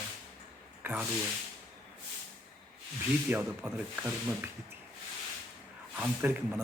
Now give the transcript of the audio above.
ಕಾಡುವ ಭೀತಿ ಯಾವುದಪ್ಪ ಅಂದರೆ ಕರ್ಮ ಭೀತಿ. ಆಂತರಿಕ.